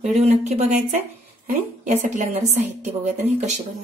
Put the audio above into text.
Video नक्की बघायचा आहे आणि यासाठी लागणारं साहित्य बघूयात आणि हे कसे बनवायचं.